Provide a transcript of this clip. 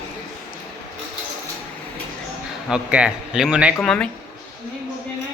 Okay, લીંબુ નાખ્યું mummy?